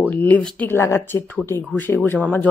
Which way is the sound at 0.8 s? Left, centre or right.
Left.